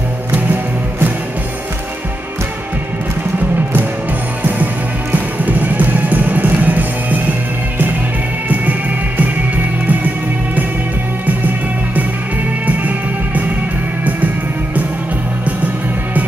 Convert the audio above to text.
(no speech)